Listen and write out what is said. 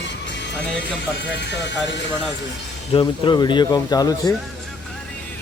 અને એકદમ પરફેક્ટ કારીગર બનાવશું. જો મિત્રો, વિડીયો કોમ ચાલુ છે.